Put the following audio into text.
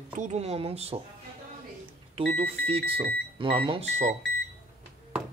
Tudo numa mão só. Tudo fixo, numa mão só.